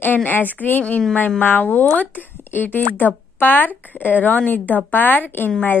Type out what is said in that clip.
An ice cream in my mouth. It is the park. Run is the park in my.